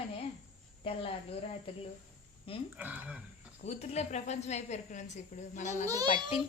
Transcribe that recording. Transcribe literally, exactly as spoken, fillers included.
తెల్లార్లు రాత్రులు ఉం? కూతుర్లే ప్రపంచం అయిపోయారు ఫ్రెండ్స్ ఇప్పుడు. మనల్ని అసలు పట్టించు.